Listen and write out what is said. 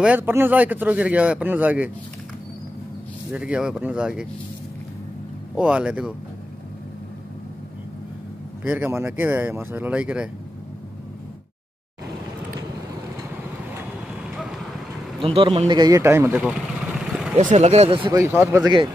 वह परन जाके कचरो गिर गया है, परन जाके गिर गया है, परन जाके वो हाल है देखो। फिर क्या माना क्या है हमारे से लड़ाई करे। दंदौर मंडी का ये टाइम है देखो, ऐसे लग रहा है जैसे कोई 7 बज गए।